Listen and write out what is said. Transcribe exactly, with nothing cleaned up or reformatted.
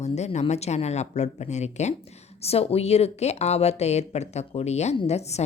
வந்து நம்ம channel upload பண்ணியிருக்கேன். ஸோ உயிருக்கே ஆபத்தை ஏற்படுத்தக்கூடிய இந்த.